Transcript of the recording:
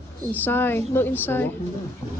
Inside, look inside.